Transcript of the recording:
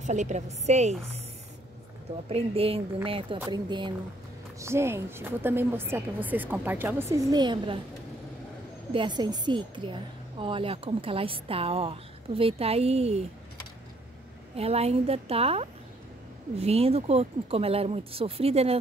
Falei pra vocês, tô aprendendo, né? Tô aprendendo. Gente, vou também mostrar pra vocês, compartilhar. Vocês lembram dessa encíclia? Olha como que ela está, ó. Aproveitar aí. Ela ainda tá vindo, como ela era muito sofrida, né?